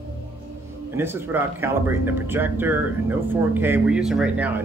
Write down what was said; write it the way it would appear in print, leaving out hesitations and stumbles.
And this is without calibrating the projector, no 4K. We're using right now a